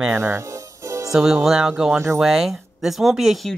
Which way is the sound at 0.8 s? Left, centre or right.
Right.